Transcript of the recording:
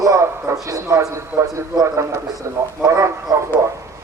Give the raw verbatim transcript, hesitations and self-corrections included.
Там шістнадцять двадцять два, там написано Маран Афа.